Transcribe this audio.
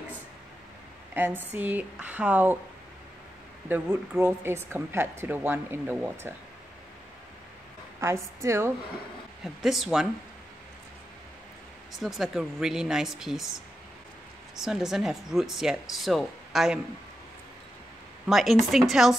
And see how the root growth is compared to the one in the water. I still have this one. This looks like a really nice piece. This one doesn't have roots yet, so my instinct tells